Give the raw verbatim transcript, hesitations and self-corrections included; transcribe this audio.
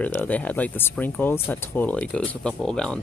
Though they had like the sprinkles. That totally goes with the whole Valentine's.